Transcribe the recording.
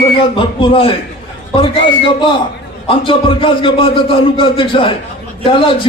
संघात भरपूर आहे. प्रकाश गब्बा, आमचा प्रकाश गब्बा आता तालुका अध्यक्ष आहे, त्याला.